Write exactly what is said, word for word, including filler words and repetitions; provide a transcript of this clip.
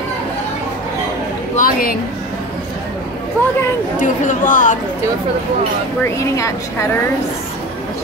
Vlogging. Vlogging! Do it for the vlog. Do it for the vlog. We're eating at Cheddar's.